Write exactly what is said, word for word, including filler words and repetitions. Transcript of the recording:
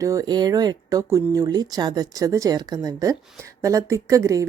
ഒരു ഏഴോ എട്ടോ കുഞ്ഞുള്ളി ചതച്ചത് ചേർക്കുന്നുണ്ട്. നല്ല തിക്ക് ഗ്രേവി.